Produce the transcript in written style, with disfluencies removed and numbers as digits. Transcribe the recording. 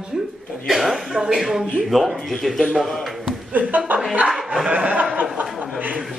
T'as répondu? Non, j'étais tellement...